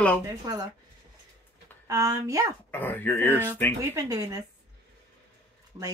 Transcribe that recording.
There's Willow. Yeah. Your ears stink. We've been doing this.